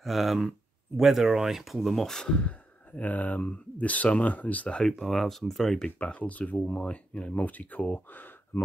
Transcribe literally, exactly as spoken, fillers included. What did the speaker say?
Um, whether I pull them off um, this summer is the hope. I'll have some very big battles with all my, you know, multi-core and